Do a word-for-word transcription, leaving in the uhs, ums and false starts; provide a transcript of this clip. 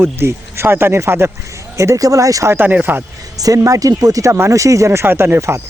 বুদ্ধি, শয়তানের ফাঁদে। এদেরকে বলা হয় শয়তানের ফাঁদ। সেন্ট মার্টিন প্রতিটা মানুষই যেন শয়তানের ফাঁদ।